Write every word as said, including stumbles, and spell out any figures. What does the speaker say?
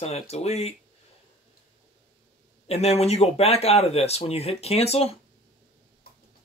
On it, delete. And then when you go back out of this, when you hit cancel,